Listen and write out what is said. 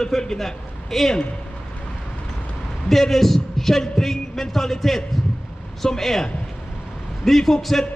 Følgende. 1. Deres kjeltringmentalitet, som er. De fortsetter.